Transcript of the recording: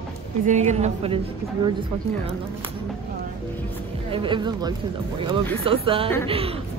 We didn't get enough footage because we were just walking around the whole time. If the vlog turns out boring, I'm gonna be so sad.